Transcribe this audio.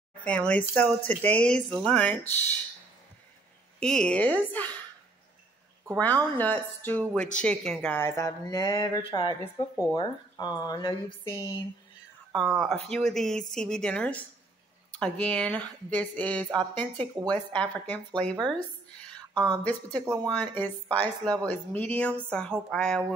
Family, so today's lunch is groundnut stew with chicken, guys. I've never tried this before. I know you've seen a few of these TV dinners. Again, this is authentic West African flavors. This particular one is spice level is medium, so I hope I will.